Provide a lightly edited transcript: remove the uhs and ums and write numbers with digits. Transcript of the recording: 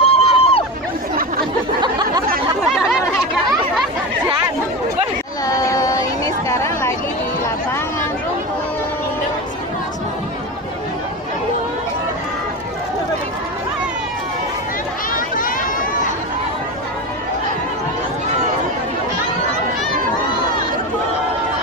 Halo, ini sekarang lagi di lapangan rumput.